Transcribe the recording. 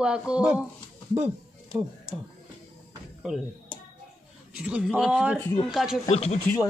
बुआ को और उनका छोटा।